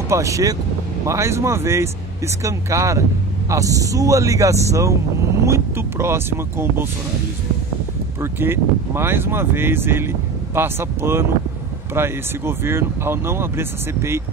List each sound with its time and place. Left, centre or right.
0.1 s speech: right
8.2 s speech: right